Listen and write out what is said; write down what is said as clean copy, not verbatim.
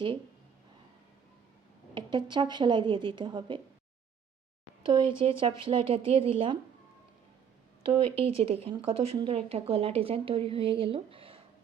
একটা চাপ সেলাই দিয়ে দিতে হবে। তো এই যে চাপ সেলাইটা দিয়ে দিলাম। তো এই যে দেখেন কত সুন্দর একটা গলা ডিজাইন তৈরি হয়ে গেল।